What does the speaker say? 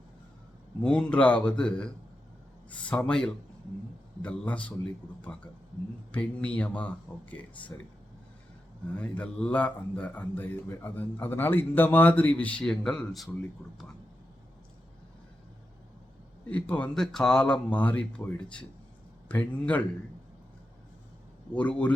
மூன்றாவது சமையல். இதெல்லாம் சொல்லி கொடுப்பாங்க. பெண்ணியமா, ஓகே சரி, இதெல்லாம் அந்த அந்த அதனால் இந்த மாதிரி விஷயங்கள் சொல்லி கொடுப்பாங்க. இப்போ வந்து காலம் மாறி போயிடுச்சு. பெண்கள் ஒரு ஒரு